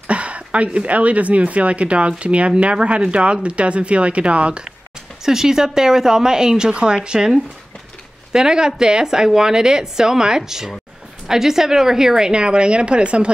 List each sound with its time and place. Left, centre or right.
0.1 s a woman's voice: right
5.2 s a woman's voice: centre; by 13.3 s right